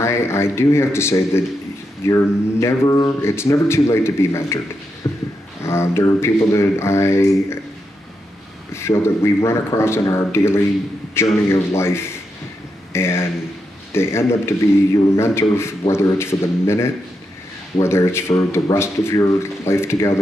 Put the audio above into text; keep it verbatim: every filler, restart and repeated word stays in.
I, I do have to say that you're never, it's never too late to be mentored. Uh, there are people that I feel that we run across in our daily journey of life, and they end up to be your mentor, whether it's for the minute, whether it's for the rest of your life together.